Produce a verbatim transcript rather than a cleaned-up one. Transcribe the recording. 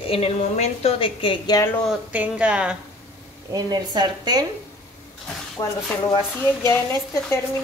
En el momento de que ya lo tenga en el sartén, cuando se lo vacíe ya en este término.